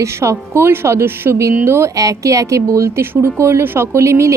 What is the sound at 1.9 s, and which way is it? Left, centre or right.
A woman's voice, right.